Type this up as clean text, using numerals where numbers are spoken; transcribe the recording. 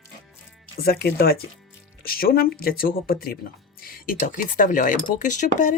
Закидати, що нам для цього потрібно. І так, відставляємо поки що перець.